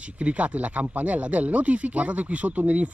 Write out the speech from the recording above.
Cliccate la campanella delle notifiche, guardate qui sotto nell'info.